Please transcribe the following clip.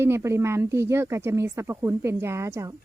ในปริมาณตี้เยอะก็จะมีสรรพคุณเป๋นยาเจ้า